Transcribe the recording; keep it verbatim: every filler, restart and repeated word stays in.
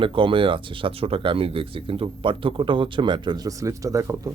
কমে আছে, সাতশো টাকা আমি দেখছি, কিন্তু পার্থক্যটা হচ্ছে ম্যাটেরিয়াল। স্লিভসটা দেখাও তো।